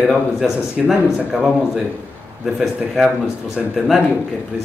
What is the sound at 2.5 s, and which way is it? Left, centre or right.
Speech, centre.